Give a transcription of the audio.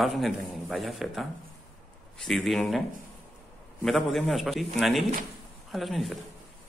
Βάζουνε την παλιά φέτα, στη δίνουνε, μετά από 2 μέρες πας, την ανοίγεις, χαλασμένη φέτα.